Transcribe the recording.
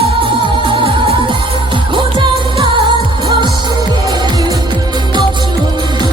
고장난 벽시계는 멈추어.